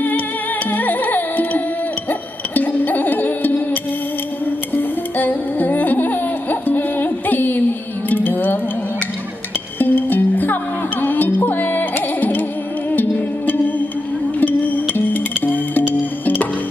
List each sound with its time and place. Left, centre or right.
0.7 s music: left
4.7 s music: left
9.8 s music: left